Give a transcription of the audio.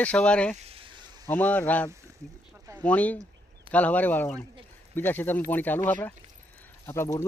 સવારે અમાર રાત પોણી કાલ સવારે વાળવાનું. બીજા ખેતરમાં પાણી ચાલુ આપણા બોરનું.